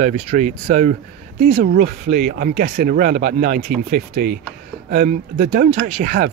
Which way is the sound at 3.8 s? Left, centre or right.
Right.